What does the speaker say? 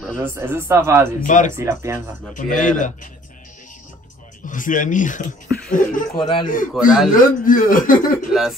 Eso está fácil, Barco. si la piensa. Una piedra. Una isla. Oceanía. Un coral. Un coral. Las.